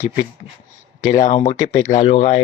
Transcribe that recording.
Tipid. Kailangan magtipid, lalo.